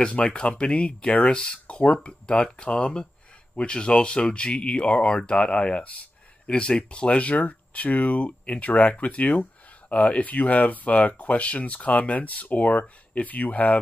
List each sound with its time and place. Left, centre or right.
0.0 s speech: centre